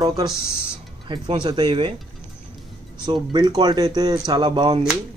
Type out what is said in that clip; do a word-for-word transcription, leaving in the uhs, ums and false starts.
Rockers head phones అయితే ఇవే. So build quality అయితే చాలా బాగుంది.